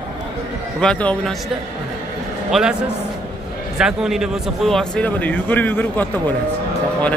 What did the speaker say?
Hurmatli obunachilar, olasiz, zakoniylar bo'lsa qo'yib olsanglar, bo'ladi, yugurib-yugurib katta bo'lasiz. Xudo.